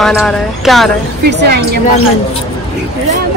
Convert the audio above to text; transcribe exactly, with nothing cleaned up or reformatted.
आ रहा है, क्या आ रहा है? फिर से आएंगे।